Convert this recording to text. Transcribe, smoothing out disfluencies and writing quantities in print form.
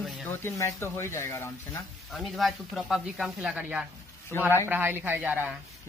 2-3 match तो हो ही जाएगा आराम से ना। अमित भाई तू थोड़ा पबजी कम खेला कर यार, तुम्हारा पढ़ाई लिखाई जा रहा है।